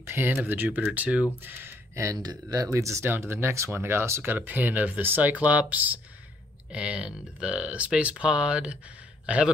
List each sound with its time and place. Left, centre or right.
0.0 s speech: right
1.4 s speech: right
2.2 s speech: right
3.1 s speech: right
4.2 s speech: right